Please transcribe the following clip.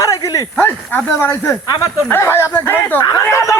মারা গেলি। হেই, আপনার বাড়াইছে। আমার তো আরে ভাই, আপনার ঘর তো। আমার।